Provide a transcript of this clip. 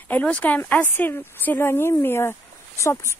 Elle ose quand même assez s'éloigner, mais sans plus.